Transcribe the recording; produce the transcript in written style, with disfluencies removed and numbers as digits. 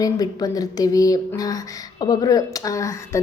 ಬಿಟ್ಟು ಬಂದಿರ್ತೀವಿ. ಒಬ್ಬೊಬ್ಬರು.